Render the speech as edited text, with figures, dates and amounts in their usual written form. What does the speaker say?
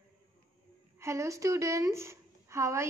Hello students, how are